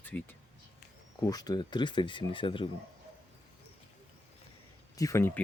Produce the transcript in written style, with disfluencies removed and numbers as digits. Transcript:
Цвіті. Коштує 380 гривень. Тіфані.